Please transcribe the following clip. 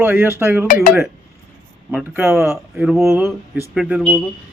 Highest ಆಗಿರೋದು ಇವರೇ. ಮಟ್ಕ ಇರ್ಬೋದು, ಇಸ್ಪೀಟ್ ಇರ್ಬೋದು.